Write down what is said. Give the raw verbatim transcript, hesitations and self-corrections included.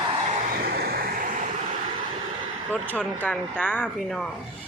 รถชนกันจ้าพี่น้อง